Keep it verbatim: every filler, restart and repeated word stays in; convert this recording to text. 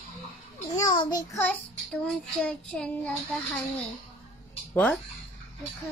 No, because don't search another honey. What? Because.